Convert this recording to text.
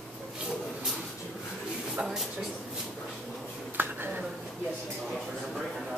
Oh, I just. Yes.